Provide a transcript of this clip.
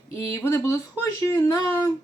І вони були схожі на